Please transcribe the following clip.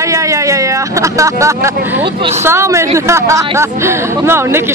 Samen. Nou, Nicky.